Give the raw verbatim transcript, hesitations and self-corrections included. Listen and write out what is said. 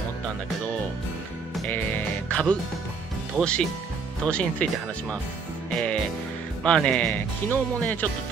思ったんだけど、えー、株、投資、投資について話します。えー、まあね、昨日もね、ちょっと